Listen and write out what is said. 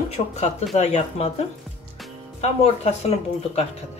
Çok katı da yapmadım. Tam ortasını bulduk arkadaşlar.